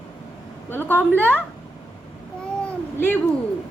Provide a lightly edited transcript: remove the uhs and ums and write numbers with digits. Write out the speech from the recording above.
বলো কমলা লেবু।